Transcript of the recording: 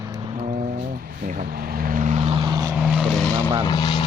อ๋อ นี่ครับ ก็เลยมาบ้าน